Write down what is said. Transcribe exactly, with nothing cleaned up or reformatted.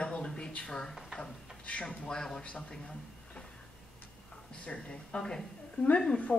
Holden Beach for a shrimp boil or something on a certain day. Okay. Moving forward.